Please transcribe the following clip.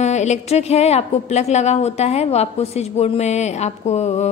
electric है, आपको plug लगा होता है, वो आपको स्विच बोर्ड में आपको